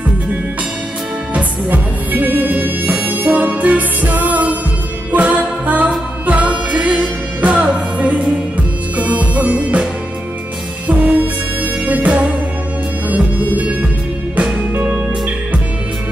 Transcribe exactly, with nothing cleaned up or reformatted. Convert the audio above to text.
It's laughing for the sun while our body love is gone. Words without a word.